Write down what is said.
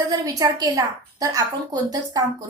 जर विचार केला तर आपण कोणतंच काम करू.